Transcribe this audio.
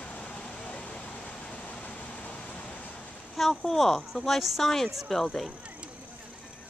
Pell Hall, the Life Science Building.